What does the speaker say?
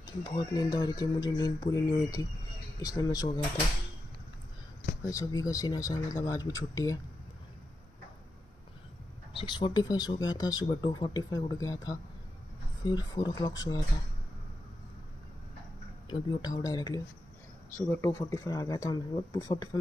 बहुत नींद आ रही थी मुझे, नींद पूरी नहीं हुई थी इसलिए मैं सो गया था। भाई सभी का सीन ऐसा है, मतलब आज भी छुट्टी है। 6:45 सो गया था, सुबह 2:45 उठ गया था, फिर 4 o'clock सोया था। अभी उठा हूँ डायरेक्टली। सुबह 2:45 आ गया था मैं, वो 2:45।